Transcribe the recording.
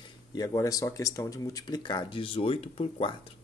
E agora é só questão de multiplicar 18 por 4.